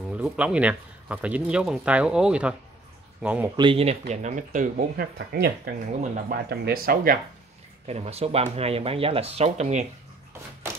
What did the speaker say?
Rút lóng gì nè, hoặc là dính dấu vân tay ố ố vậy thôi. Ngọn 1 ly như nè, dài 5m4, 4H thẳng nha. Cân nặng của mình là 306 g. Cây này mã số 32 em bán giá là 600 ngàn.